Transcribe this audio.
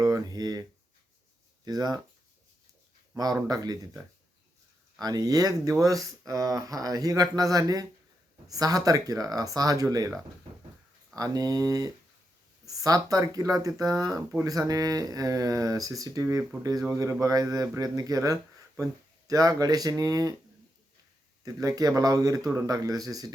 हे तिचा मारून टाकली तिथं. आणि एक दिवस ही घटना झाली 6 तारखेला, 6 जुलैला. आणि 7 तारखेला तिथं पोलिसांनी CCTV footage वगैरे बघायचा प्रयत्न केलं, पण त्या गणेशाने तिथल्या केबला वगैरे तोडून टाकले CCTV.